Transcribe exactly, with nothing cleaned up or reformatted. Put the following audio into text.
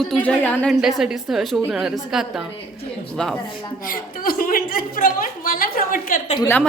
तुझ्या या नंड्यासाठी स्थळ शोधणारस का आता? वाव. तू म्हणजे प्रमोट, मला प्रमोट करताय. तुला.